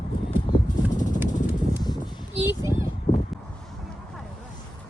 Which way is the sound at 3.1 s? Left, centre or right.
Left.